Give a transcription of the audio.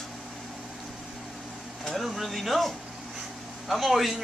I don't really know. I'm always in